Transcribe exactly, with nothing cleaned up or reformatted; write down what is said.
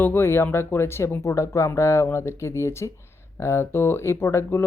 লোগোই আমরা করেছি এবং প্রোডাক্টও আমরা ওনাদেরকে দিয়েছি। তো এই প্রোডাক্টগুলো।